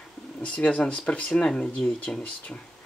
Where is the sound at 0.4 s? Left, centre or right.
Left.